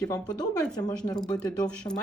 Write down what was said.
Вам подобається, можна робити довше.